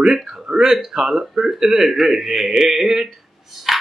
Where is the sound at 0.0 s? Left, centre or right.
Centre.